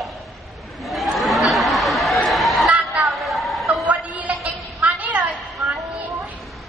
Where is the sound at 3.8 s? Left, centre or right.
Right.